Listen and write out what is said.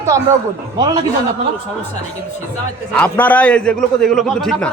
তো আমরাও করি। বলো না কি জন্য আপনারা? সমস্যা নেই, কিন্তু আপনারা এই যেগুলো করছে এগুলো কিন্তু ঠিক না।